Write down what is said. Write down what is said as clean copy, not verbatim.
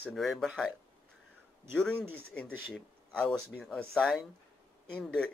Sendirian Berhad. During this internship, I was being assigned in the